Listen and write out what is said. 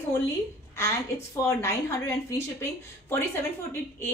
Only, and it's for 900 and free shipping. 47, 48.